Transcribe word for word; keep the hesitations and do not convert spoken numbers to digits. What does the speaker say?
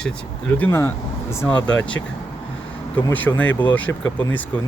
Людина зняла датчик, тому що в неї була ошибка по низько.